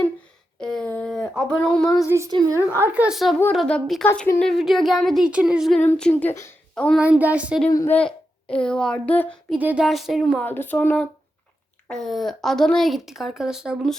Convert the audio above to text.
Abone olmanızı istemiyorum. Arkadaşlar, bu arada birkaç gündür video gelmediği için üzgünüm. Çünkü online derslerim ve vardı. Bir de derslerim vardı. Sonra Adana'ya gittik arkadaşlar. Bunu